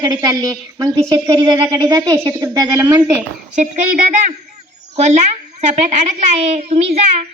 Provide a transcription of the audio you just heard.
चालले. मग ती शेतकरी दादाकडे जाते. शेतकरी दादाला म्हणते, शेतकरी दादा, कोल्हा सापळ्यात अडकला आहे, तुम्ही जा.